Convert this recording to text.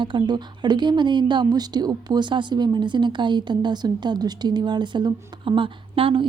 ಕಂಡು ಅಡುಗೆಮನೆಯಿಂದ ಮುಷ್ಟಿ ಉಪ್ಪು, ಸಾಸಿವೆ, ಮೆಣಸಿನಕಾಯಿ ತಂದ ಸುನೀತಾ ದೃಷ್ಟಿ ನಿವಾಳಿಸಲು, ಅಮ್ಮ, ನಾನು.